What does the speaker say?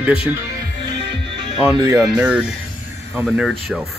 Edition on the nerd shelf.